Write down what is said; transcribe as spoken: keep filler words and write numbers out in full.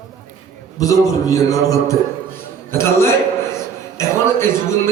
বুঝন করবি না করতে। তাহলে এখন এই যুগের।